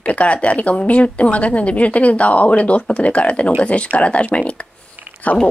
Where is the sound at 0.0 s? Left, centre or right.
Left.